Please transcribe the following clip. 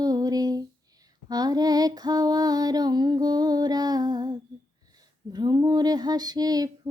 রে আর এক হাওয়ার অঙ্গরাগ, ভ্রমর হাসে।